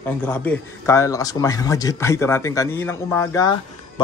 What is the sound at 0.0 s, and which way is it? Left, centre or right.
Speech, centre.